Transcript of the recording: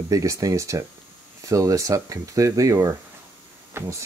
The biggest thing is to fill this up completely, or we'll see.